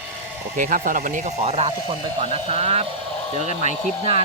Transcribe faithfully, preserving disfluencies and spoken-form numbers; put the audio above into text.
โอเคครับสำหรับวันนี้ก็ขอลาทุกคนไปก่อนนะครับ เจอกันใหม่คลิปหน้า